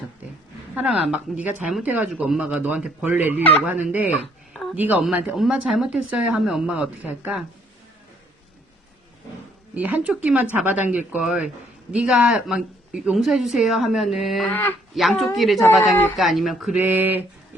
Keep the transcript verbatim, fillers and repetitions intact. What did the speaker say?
어때? 하랑아, 막 네가 잘못해가지고 엄마가 너한테 벌 내리려고 하는데 네가 엄마한테 엄마 잘못했어요 하면 엄마가 어떻게 할까? 이 한쪽 귀만 잡아당길 걸 네가 막 용서해주세요 하면은 양쪽 귀를 잡아당길까 아니면 그래.